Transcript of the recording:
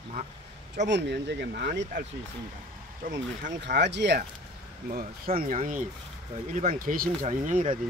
좁은 면적에 많이 딸 수 있습니다. 좁은 한 가지에 뭐 수확량이 일반 개심 자연형이라든지.